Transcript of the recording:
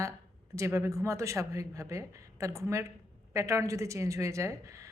যেভাবে ঘুমাতো স্বাভাবিকভাবে, তার ঘুমের প্যাটার্ন যদি চেঞ্জ হয়ে যায়।